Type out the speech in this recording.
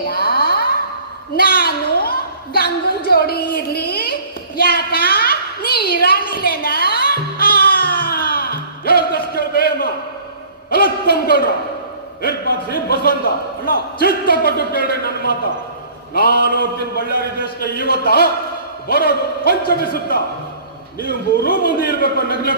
ನಾನು ಗಂಗುನ್ ಜೋಡಿ ಇರ್ಲಿ, ಯಾಕ ನೀ ಇರಾಣಿಲ್ಲೇನ? ಹೇಳ್ದಷ್ಟು ಕೇಳ್ಬೇಮ್ಮ. ಅಲತ್ತಂಕೊಳ್ರ ಏರ್ಪಾಕ್ಷಿ ಬಸವಂತ ಅಣ್ಣ. ಚಿತ್ತ ಕೊಟ್ಟು ಕೇಳ್ರಿ ನನ್ನ ಮಾತ. ನಾನು ಹೋಗ್ತೀನಿ ಬಳ್ಳಾರಿ ದೇಶಕ್ಕೆ ಇವತ್ತ, ಬರೋದು ಪಂಚಮಿ ಸುತ್ತ. ನೀವು ಮೂರು ಮಂದಿ ಇರ್ಬೇಕು. ನಗ್ನ.